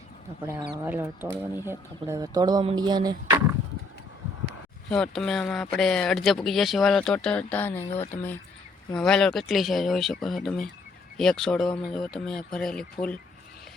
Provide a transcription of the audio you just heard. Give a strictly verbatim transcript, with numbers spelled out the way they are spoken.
આપણે આ વાલોળ તોડવાની છે, તો આપણે હવે તોડવા માંડીએ. ને જો તમે આમાં આપણે અડધે પૂકી જશે વાલો તોડતા હતા. અને જો તમે આમાં વાલોળ કેટલી છે જોઈ શકો છો તમે. એક છોડવામાં જો તમે આ ભરેલી ફૂલ.